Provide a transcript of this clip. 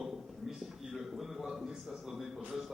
В місті Києві виникла низка складних пожеж.